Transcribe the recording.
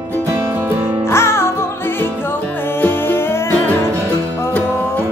I'm only going. Oh.